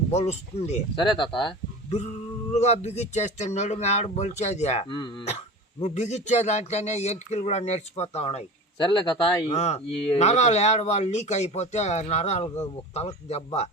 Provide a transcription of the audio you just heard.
బలుస్తుంది. సరే తాత. బిర్రుగా బిగిచ్చేస్తే నడుము ఆడ బలిచేది. నువ్వు బిగిచ్చే దాంట్లోనే ఎంటికలు కూడా నేర్చిపోతా ఉన్నాయి. సరేలే తాత. ఈ నరాలు ఏడ వాళ్ళు లీక్ అయిపోతే నరాలు తలకు దెబ్బ.